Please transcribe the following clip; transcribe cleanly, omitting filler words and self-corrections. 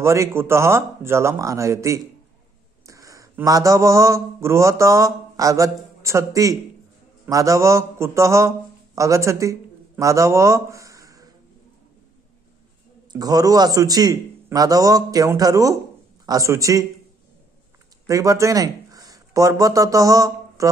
ଶବରୀ କୁତଃ ଜଲମ୍ ଆନୟତି। ମାଧବଃ ଗୃହତଃ ଆଗଚ୍ଛତି। ମାଧବ କୁତଃ ଆଗଚ୍ଛତି? ମାଧବ ଘରୁ ଆସୁଛି। ମାଧବ କେଉଁଠାରୁ ଆସୁଛି? ଦେଖିପାରୁଛ କି ନାହିଁ? ପର୍ବତତଃ।